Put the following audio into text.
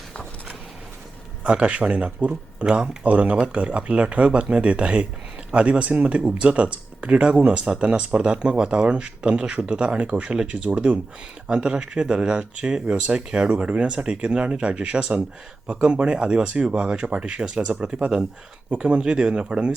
आकाशवाणी नागपूर, राम औरंगाबादकर आपल्याला ठळक बातम्या देत आहे. आदिवासींमध्ये उपजतच क्रीडागुण असतात. त्यांना स्पर्धात्मक वातावरण, तंत्रशुद्धता आणि कौशल्याची जोड देऊन आंतरराष्ट्रीय दर्जाचे व्यावसायिक खेळाडू घडविण्यासाठी केंद्र आणि राज्य शासन भक्कमपणे आदिवासी विभागाच्या पाठीशी असल्याचं प्रतिपादन मुख्यमंत्री देवेंद्र फडणवीस.